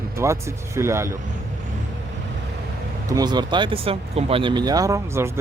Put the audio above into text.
20 філіалів. Тому звертайтеся, компанія Мініагро завжди.